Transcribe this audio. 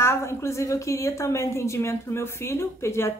Inclusive, eu queria também atendimento para o meu filho,